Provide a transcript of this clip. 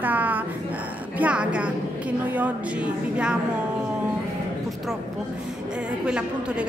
Piaga che noi oggi viviamo purtroppo, quella appunto legata.